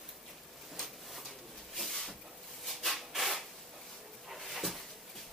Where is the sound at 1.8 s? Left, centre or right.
Centre.